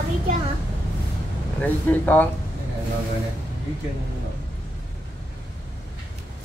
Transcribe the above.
Đi chưa hả? Đi chi con? Đây nè, ngồi rồi nè, dưới chân.